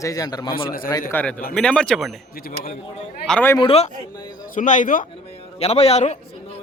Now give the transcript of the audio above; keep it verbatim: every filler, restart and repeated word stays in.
Size అంటారు మామూలు రైతు కార్యక్రమం. మీ నెంబర్ చెప్పండి. అరవై మూడు సున్నా ఐదు ఎనభై ఆరు.